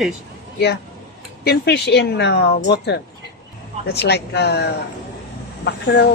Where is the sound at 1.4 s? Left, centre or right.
Left.